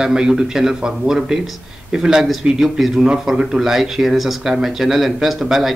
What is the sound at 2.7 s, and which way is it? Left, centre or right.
Speech, centre.